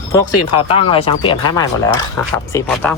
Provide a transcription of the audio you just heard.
พวกซีลเพลาตั้งอะไรช้างเปลี่ยนให้ใหม่หมดแล้วนะครับซีลเพลาตั้ง